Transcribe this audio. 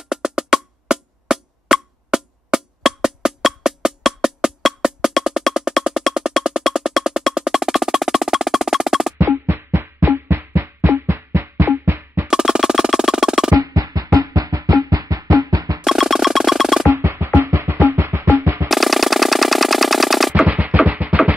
(no speech)